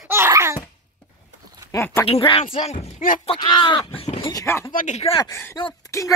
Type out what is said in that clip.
Ah! You're on fucking ground, son! You're on fucking ground! You're on fucking ground! You're on fucking ground!